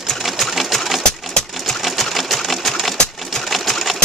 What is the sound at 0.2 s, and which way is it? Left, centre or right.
Sewing machine, centre.